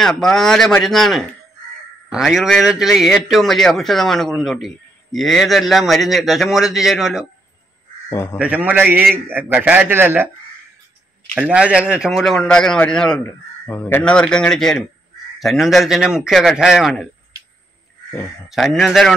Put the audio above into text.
അപാര മരുന്നാണ്. ആയുർവേദത്തിലെ ഏറ്റവും വലിയ ഔഷധമാണ് കുറുന്തോട്ടി. ഏതെല്ലാം മരുന്ന് ദശമൂലത്തിൽ ചേരുമല്ലോ. ദശമൂലം ഈ കഷായത്തിലല്ല, അല്ലാതെ ചില ദശമൂലം ഉണ്ടാക്കുന്ന മരുന്നുകളുണ്ട്. എണ്ണവർഗ്ഗങ്ങളിൽ ചേരും. ധന്വന്തരത്തിന്റെ മുഖ്യ കഷായമാണിത്. ധന്വന്തരം.